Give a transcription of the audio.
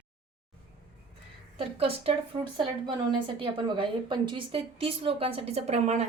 तर custard fruit salad बनवण्यासाठी आपण बघा, हे 25 ते 30 लोकांसाठीचं प्रमाण आहे.